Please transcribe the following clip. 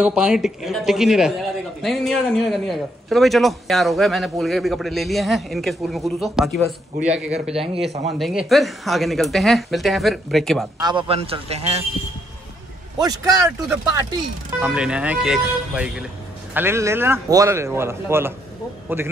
देखो पानी टिक ही नहीं रहा है। नहीं, नहीं, नहीं आएगा, नहीं आएगा, नहीं आएगा। चलो भाई चलो, तैयार हो गए। मैंने पूल के भी कपड़े ले लिए हैं, इनके स्कूल में खुद तो बाकी बस गुड़िया के घर पे जाएंगे, ये सामान देंगे, फिर आगे निकलते हैं। मिलते हैं फिर ब्रेक के बाद। अब अपन चलते हैं पुष्कर to the party. हम लेने आए हैं केक भाई के लिए। हाँ, ले लेना, वो वाला ले, वो वाला, वो वाला, वो दिखने।